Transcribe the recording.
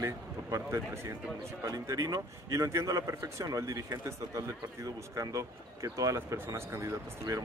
Por parte del presidente municipal interino, y lo entiendo a la perfección, ¿no? El dirigente estatal del partido buscando que todas las personas candidatas tuviéramos.